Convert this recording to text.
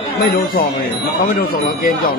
ไม่โดนศอกเลยเขาไม่โดนศอกเราเกมจะออก